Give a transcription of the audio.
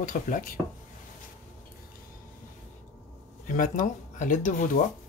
Votre plaque. Et maintenant, à l'aide de vos doigts,